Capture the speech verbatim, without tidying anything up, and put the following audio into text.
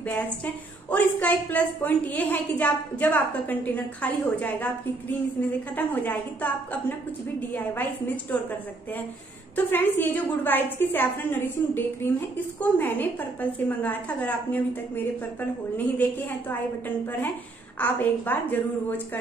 Best है। और इसका एक प्लस पॉइंट ये है कि जब जब आपका कंटेनर खाली हो जाएगा, आपकी क्रीम इसमें से खत्म हो जाएगी, तो आप अपना कुछ भी D I Y इसमें स्टोर कर सकते हैं। तो फ्रेंड्स, ये जो गुड वाइब्स की saffron nourishing day cream है, इसको मैंने पर्पल से मंगाया था। अगर आपने अभी तक मेरे पर्पल होल नहीं देखे हैं तो आई बटन पर है, आप एक बार जरूर वॉच कर।